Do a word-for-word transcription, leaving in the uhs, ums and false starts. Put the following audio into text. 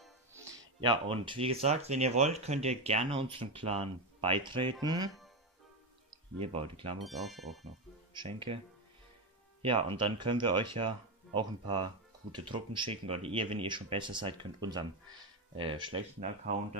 Ja, und wie gesagt, wenn ihr wollt, könnt ihr gerne unserem Clan beitreten. Hier baut die Clanburg auf, auch noch Schenke. Ja, und dann können wir euch ja auch ein paar gute Truppen schicken. Oder ihr, wenn ihr schon besser seid, könnt unserem, äh, schlechten Account